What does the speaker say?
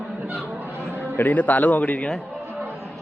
എടി, ഇതിന്റെ തല നോക്കടിയിരിക്കണേ.